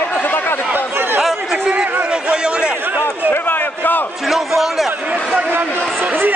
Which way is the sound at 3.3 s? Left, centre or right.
Left.